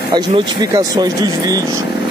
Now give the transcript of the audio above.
As notificações dos vídeos.